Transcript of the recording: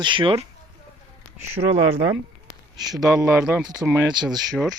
Çalışıyor. Şuralardan, şu dallardan tutunmaya çalışıyor.